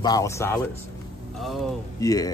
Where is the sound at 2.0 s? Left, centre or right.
Centre.